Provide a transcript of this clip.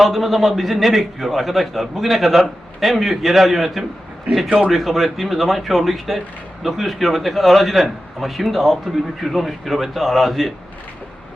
Aldığımız zaman bizi ne bekliyor arkadaşlar? Bugüne kadar en büyük yerel yönetim işte Çorlu'yu kabul ettiğimiz zaman Çorlu işte 900 kilometre araziden ama şimdi 6313 kilometre arazi.